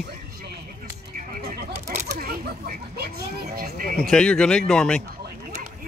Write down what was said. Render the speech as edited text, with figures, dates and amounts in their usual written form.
Okay, you're going to ignore me.